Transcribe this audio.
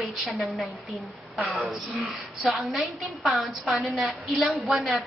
Siya ng 19 pounds. So, ang 19 pounds, paano na ilang buwan natin